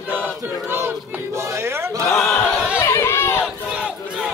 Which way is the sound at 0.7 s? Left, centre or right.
Right.